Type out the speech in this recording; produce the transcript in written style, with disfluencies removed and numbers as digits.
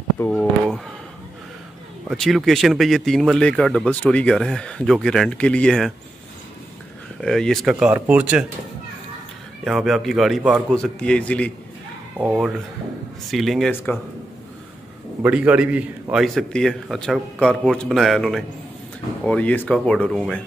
तो अच्छी लोकेशन पे ये 3 मरले का डबल स्टोरी घर है जो कि रेंट के लिए है। ये इसका कार पोर्च है, यहाँ पे आपकी गाड़ी पार्क हो सकती है इजीली। और सीलिंग है इसका, बड़ी गाड़ी भी आ ही सकती है। अच्छा कार पोर्च बनाया इन्होंने। और ये इसका पाउडर रूम है।